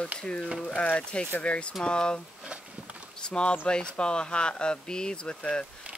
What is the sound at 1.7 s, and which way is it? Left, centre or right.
Speech, centre.